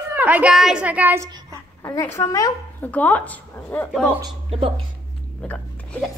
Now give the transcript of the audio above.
Hi guys. Our next thumbnail, we got the box. The box. We got.